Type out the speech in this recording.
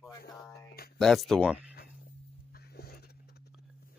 That's the one.